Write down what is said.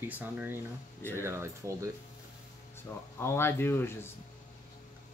Piece on there, you know. So you gotta like fold it. So all I do is just